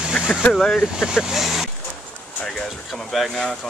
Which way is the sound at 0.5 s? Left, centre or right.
Centre.